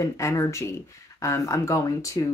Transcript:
Energy. I'm going to